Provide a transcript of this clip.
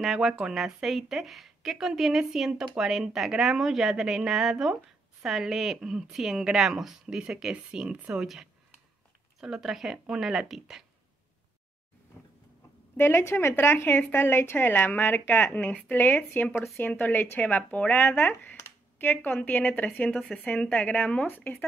Agua con aceite, que contiene 140 gramos, ya drenado, sale 100 gramos. Dice que es sin soya. Solo traje una latita. De leche me traje esta leche de la marca Nestlé, 100% leche evaporada, que contiene 360 gramos. Esta